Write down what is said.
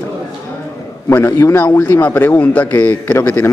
Bueno, y una última pregunta que creo que tenemos.